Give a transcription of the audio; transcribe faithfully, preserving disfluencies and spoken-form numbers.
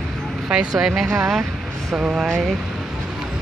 ไฟสวยไหมคะ สวย